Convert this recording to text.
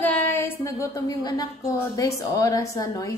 Guys, nagutom yung anak ko. This oras na no.